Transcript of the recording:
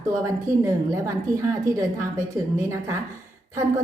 ตัววันที่ 1 และวันที่ 5 ที่เดินทางไปถึงนี่นะคะ ท่านก็